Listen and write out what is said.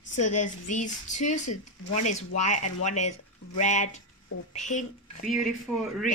So there's these two. So one is white and one is red or pink. Beautiful.